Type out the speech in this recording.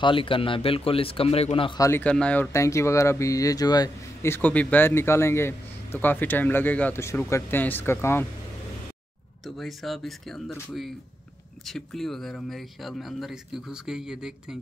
खाली करना है, बिल्कुल इस कमरे को ना खाली करना है। और टैंकी वगैरह भी ये जो है इसको भी बाहर निकालेंगे तो काफ़ी टाइम लगेगा। तो शुरू करते हैं इसका काम। तो भाई साहब इसके अंदर कोई छिपकली वगैरह मेरे ख्याल में अंदर इसकी घुस गई है, देखते हैं।